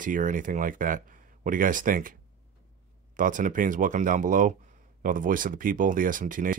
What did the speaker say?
or anything like that. What do you guys think? Thoughts and opinions, welcome down below. You know, the voice of the people, the SMT Nation.